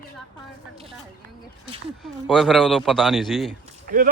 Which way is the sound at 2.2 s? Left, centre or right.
Centre.